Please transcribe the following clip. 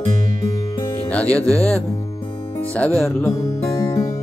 Y nadie debe saberlo.